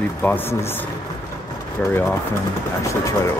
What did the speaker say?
Buses very often. I actually try to